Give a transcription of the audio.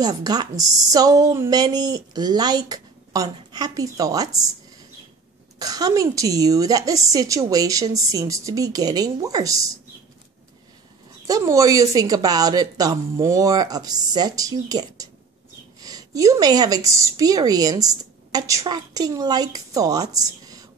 Have gotten so many like unhappy thoughts coming to you that the situation seems to be getting worse. The more you think about it, the more upset you get. You may have experienced attracting like thoughts.